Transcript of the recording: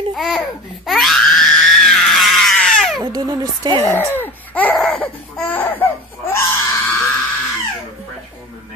I don't understand.